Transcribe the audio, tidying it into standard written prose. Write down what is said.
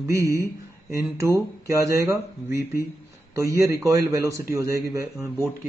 B into क्या आ जाएगा VP। तो ये रिकॉइल वेलोसिटी हो जाएगी बोट की।